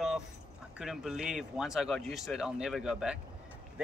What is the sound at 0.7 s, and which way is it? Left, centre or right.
Speech, centre.